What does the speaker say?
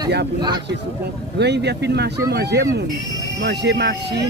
A pou nou mache sou pon. Gran Rivyè fin mache manje moun, manje machin.